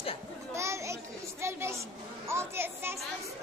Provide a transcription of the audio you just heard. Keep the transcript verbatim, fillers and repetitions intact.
Bir, ikki, uch, to'rt, besh, olti, yetti, sakkiz, to'qqiz.